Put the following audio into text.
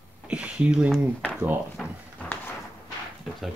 Healing Garden. If that